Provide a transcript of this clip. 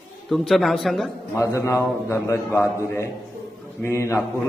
तुमचं नाव सांगा. माझं नाव धनराज बहादूर आहे. मी नागपूर.